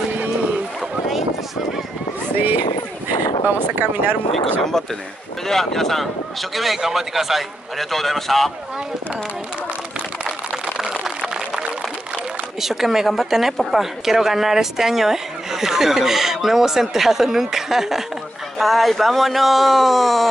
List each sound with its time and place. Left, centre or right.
2.3 s speech: right
4.3 s speech: centre
10.8 s a sound: centre
12.5 s speech: centre